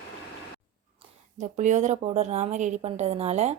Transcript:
இந்த புளியோதரை பவுடர் நாம் ரெடி பண்ணுறதுனால.